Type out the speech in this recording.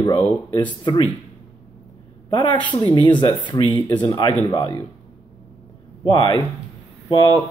Row is 3. That actually means that 3 is an eigenvalue. Why? Well,